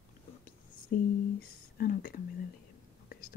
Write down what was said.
Oopsies. Ah, no, que cambié de elegir. Ok, esto.